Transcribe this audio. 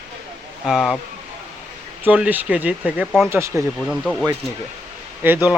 40 KG থেকে 50 KG পর্যন্ত wait নিবে এই দোলনা।